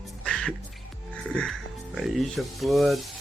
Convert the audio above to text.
आई शपथ.